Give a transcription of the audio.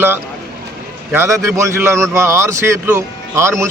యాదాద్రి భువనగిరి జిల్లా ఉన్నటువంటి 6 సీట్లు 6.